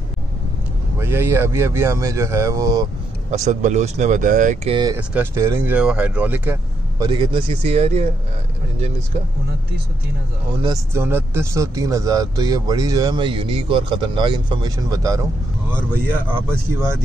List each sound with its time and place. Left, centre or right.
0.9 s speech: centre
3.4 s speech: right
4.7 s speech: centre
7.1 s speech: right
10.6 s speech: centre